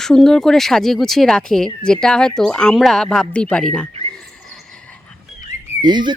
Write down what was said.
সুন্দর করে সাজিয়ে গুছিয়ে রাখে, যেটা হয়তো আমরা ভাবতেই পারি না। এই যে।